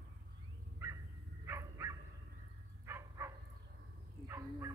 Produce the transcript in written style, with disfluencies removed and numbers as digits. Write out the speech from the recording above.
Kita.